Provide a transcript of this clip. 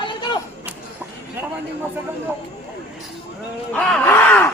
నడవండి ఇంకో సెకండ్.